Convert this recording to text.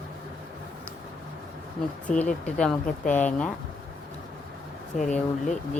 മിക്സിയിലിട്ടിട്ട് നമുക്ക് തേങ്ങ, ചെറിയ ഉള്ളി,